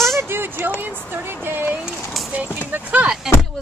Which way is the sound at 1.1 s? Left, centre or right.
Right.